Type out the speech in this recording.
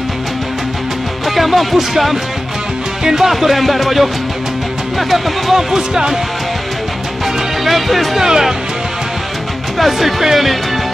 Nekem van puskám! Én bátor ember vagyok! Nekem van puskám! Nem félsz tőlem? Tessék félni!